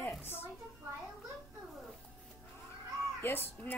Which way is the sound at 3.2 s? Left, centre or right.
Left.